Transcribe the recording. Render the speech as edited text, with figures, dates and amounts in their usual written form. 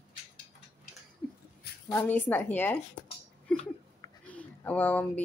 Mommy is not here. Awawang.